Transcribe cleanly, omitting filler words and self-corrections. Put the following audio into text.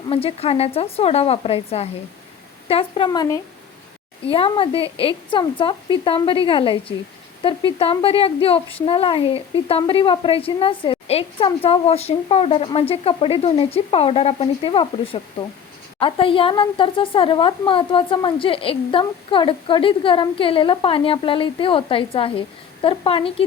म्हणजे खाण्याचा सोडा वापरायचा आहे. त्याचप्रमाणे यामध्ये 1 चमचा पितांबरी घालायची. तर पितांबरी अगदी ऑप्शनल आहे, पितांबरी वापरायची नसेल 1 चमचा वॉशिंग पावडर म्हणजे कपडे धुण्याची पावडर आपण इथे वापरू शकतो. आता यानंतरचं सर्वात महत्त्वाचं म्हणजे एकदम कडकडीत गरम केलेलं पाणी आपल्याला इथे ओतायचं आहे. तर पाणी किती